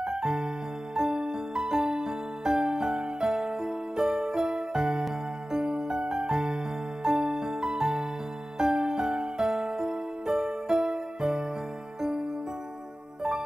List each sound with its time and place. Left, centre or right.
0.0 s music: centre